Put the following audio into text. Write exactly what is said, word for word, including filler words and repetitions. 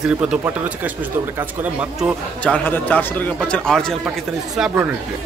উপর দোপাট্টা রয়েছে, কাশ্মীর সুতোর উপরে কাজ করা, মাত্র চার হাজার চারশো টাকা পাচ্ছেন অরিজিনাল পাকিস্তানি স্যাফরনের।